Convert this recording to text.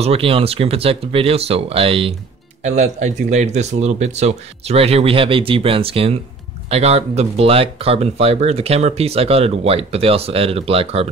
Was working on a screen protector video, so I delayed this a little bit. So right here we have a Dbrand skin. I got the black carbon fiber. The camera piece, I got it white, but they also added a black carbon